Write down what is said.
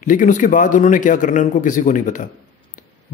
लेकिन उसके बाद उन्होंने क्या करना है उनको किसी को नहीं पता।